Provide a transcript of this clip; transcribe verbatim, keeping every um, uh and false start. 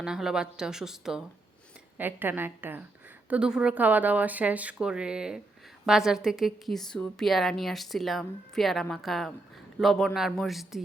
না হলে বাচ্চা অসুস্থ, একটা না একটা। তো দুপুরের খাওয়া দাওয়া শেষ করে বাজার থেকে কিছু পেয়ারা নিয়ে আসছিলাম, পেয়ারা মাখা লবণ আর মরিচ দিয়ে।